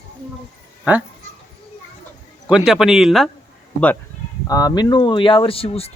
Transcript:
हां, कोणत्या पण येईल ना? बर. मिन्नू, यावर्षी ऊस.